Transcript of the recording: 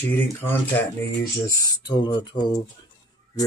You didn't contact me. You just told.